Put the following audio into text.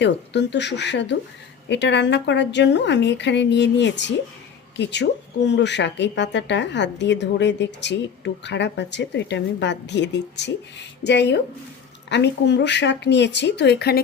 অত্যন্ত সুস্বাদু। এটা রান্না করার জন্য আমি এখানে নিয়ে নিয়েছি কিছু কুমড়ো শাক। এই পাতাটা হাত দিয়ে ধরে দেখছি একটু খারাপ আছে, তো এটা আমি বাদ দিয়ে দিচ্ছি। যাই হোক, আমি কুমড়ো শাক নিয়েছি। তো এখানে